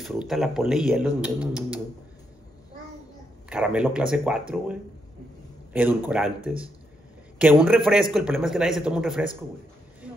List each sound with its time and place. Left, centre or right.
0.0 s speech: centre
3.4 s speech: centre